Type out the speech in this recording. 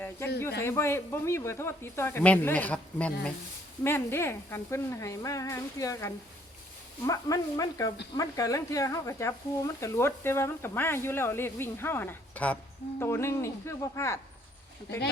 จักอยู่ไสบ่มีเบอร์โทรติดต่อกัน แม่นไหมครับ แม่นไหม แม่นเด้กันเพิ่นให้มาหางเทื่อกันมันก็ลางเทื่อเฮาก็จับคู่มันก็หลุดแต่ว่ามันก็มาอยู่แล้วเลขวิ่งเฮาอะน่ะ ครับ ตัวหนึงนี่คือบ่พลาดมันเป็น